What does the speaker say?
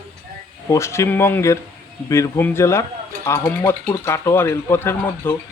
পশ্চিমবঙ্গের বীরভূম জেলার আহম্মদপুর কাটোয়া রেলপথের মধ্যে।